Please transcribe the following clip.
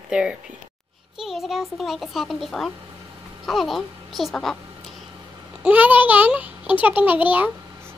Therapy. A few years ago, something like this happened before. Hello there. She spoke up. Hi there again, interrupting my video.